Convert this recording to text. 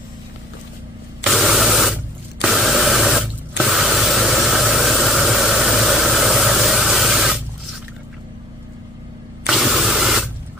(no speech)